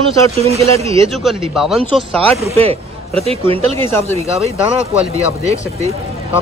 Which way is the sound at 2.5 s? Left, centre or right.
Right.